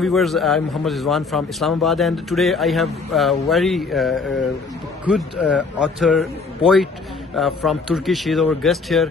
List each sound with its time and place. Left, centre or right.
0.0 s a man's voice: centre